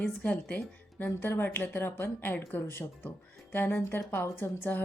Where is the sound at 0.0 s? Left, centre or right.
Centre.